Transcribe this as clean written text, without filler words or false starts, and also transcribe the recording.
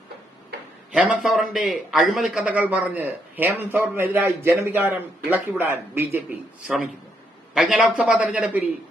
ഹേമന്ത് സോറന്റെ അഴിമതി കഥകൾ പറഞ്ഞ് ഹേമന്ത് സോറനെതിരായി ജനവികാരം ഇളക്കിവിടാൻ BJP ശ്രമിക്കുന്നു. കഴിഞ്ഞ ലോക്സഭാ തെരഞ്ഞെടുപ്പിൽ